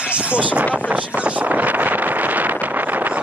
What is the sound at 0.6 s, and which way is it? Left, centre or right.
Speech, right.